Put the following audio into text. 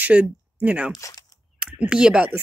Should, you know, be about the